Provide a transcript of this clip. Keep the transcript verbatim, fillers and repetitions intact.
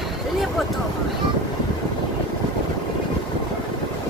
Лепота.